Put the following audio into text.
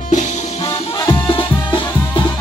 (no speech)